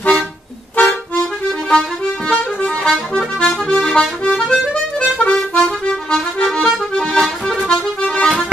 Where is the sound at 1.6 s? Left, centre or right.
Centre.